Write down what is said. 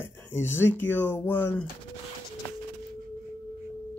Ezekiel 1.